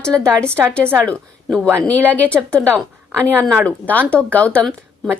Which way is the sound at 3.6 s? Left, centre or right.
Centre.